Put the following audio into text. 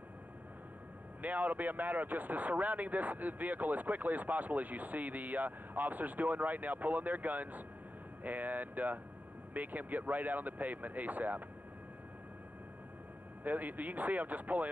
Now it'll be a matter of just surrounding this vehicle as quickly as possible, as you see the officers doing right now, pulling their guns and make him get right out on the pavement ASAP. You can see I'm just pulling.